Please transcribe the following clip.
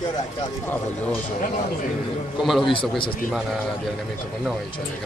Ah, voglioso, come l'ho visto questa settimana di allenamento con noi, cioè.